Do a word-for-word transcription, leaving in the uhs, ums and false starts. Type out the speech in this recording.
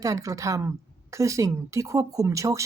การกระทำคือสิ่งที่ควบคุมโชค